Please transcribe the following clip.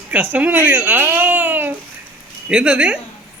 కష్టం ఉన్నది కదా. ఏంటది?